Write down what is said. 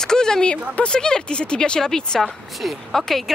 Scusami, posso chiederti se ti piace la pizza? Sì. Ok,